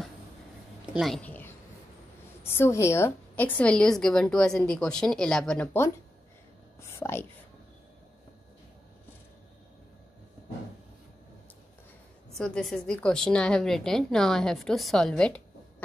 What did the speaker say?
Line here. So here x value is given to us in the question 11 upon 5. So this is the question I have written. Now I have to solve it.